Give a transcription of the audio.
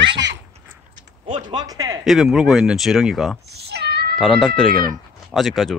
오, 정확해. 입에 물고 있는 지렁이가 다른 닭들에게는 아직까지도.